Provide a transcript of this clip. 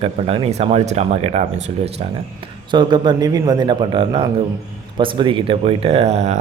Cut பண்ணிட்டாங்க. நீ சமாளிச்சிட்டு அம்மா கேட்டா அப்படின்னு சொல்லி வச்சுட்டாங்க. ஸோ அதுக்கப்புறம் நிவின் வந்து என்ன பண்ணுறாருன்னா, அங்கே பசுபதி கிட்டே போயிட்டு.